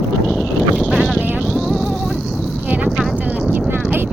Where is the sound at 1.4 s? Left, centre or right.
Centre.